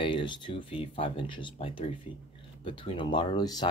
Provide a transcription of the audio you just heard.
Is 2 feet 5 inches by 3 feet. Between a moderately sized